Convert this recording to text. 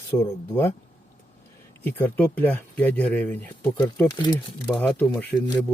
42 і картопля 5 гривень. По картоплі багато машин не було.